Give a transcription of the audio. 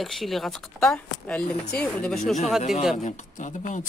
داكشي اللي غتقطع علمتيه، ودابا شنو غدير دابا؟ غادي نقطع دابا.